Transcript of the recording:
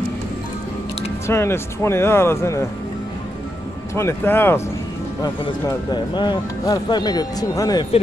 Turn this $20 into 20,000. Right from this matter of fact, man. Matter of fact, make it 250.